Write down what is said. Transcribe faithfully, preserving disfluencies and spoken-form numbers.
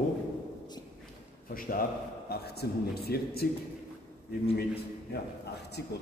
Verstarb achtzehnhundertvierzig, eben mit ja, achtzig.